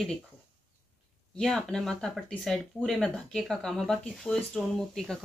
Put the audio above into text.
ये देखो, यह अपने माथा पट्टी साइड पूरे में धागे का काम है, बाकी कोई स्टोन मोती का।